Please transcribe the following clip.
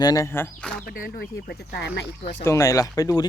ไหนๆ ฮะ ลองไปเดินดูอีกทีเผื่อจะตายมาอีกตัวสอง ตรงไหนล่ะ ไปดูดิ